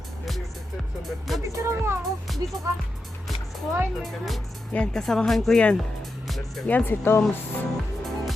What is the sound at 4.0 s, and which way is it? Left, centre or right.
Speech, centre.